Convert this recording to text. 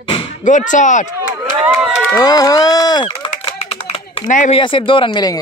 Good shot. ओहो नहीं भैया, सिर्फ 2 रन मिलेंगे।